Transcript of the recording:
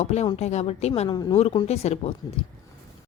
లోపలే ఉంటాయి కాబట్టి మనం నూరుకుంటే సరిపోతుంది.